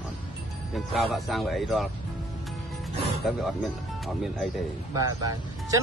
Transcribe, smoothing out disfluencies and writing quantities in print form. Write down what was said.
យើងប្រើវ៉ាក់សាំងវាអីរាល់តែវាអត់មានអីទេ។ បាទបាទ។